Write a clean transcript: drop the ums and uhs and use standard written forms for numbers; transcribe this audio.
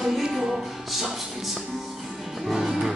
Illegal substances.